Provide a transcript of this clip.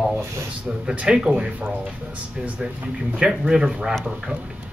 All of this, the takeaway for all of this is that you can get rid of wrapper code.